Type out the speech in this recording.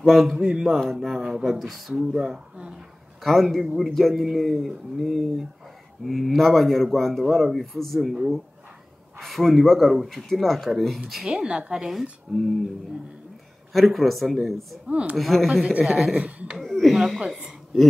Abantu b'Imana badusura, kandi burya nyine ni n'Abanyarwanda barabivuze ngo ifuni ibagara ubucuti ni akarenge. Ni akarenge. Ariko urasa neza. Murakoze cyane, murakoze.